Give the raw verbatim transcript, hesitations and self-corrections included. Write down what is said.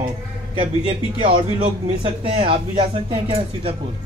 क्या बीजेपी के और भी लोग मिल सकते हैं? आप भी जा सकते हैं क्या सीतापुर?